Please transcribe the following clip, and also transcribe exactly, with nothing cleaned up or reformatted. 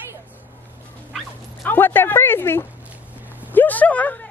What, that frisbee? You sure?